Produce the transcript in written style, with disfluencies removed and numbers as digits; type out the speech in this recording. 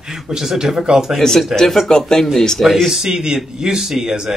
Which is a difficult thing these days. It's a difficult thing these days. But you see as